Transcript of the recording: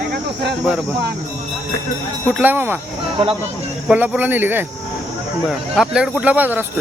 बरं बरं. कुठला आहे मामा? कोल्हापूरला नेली काय? बरं. आपल्याकडे कुठला बाजार असतो?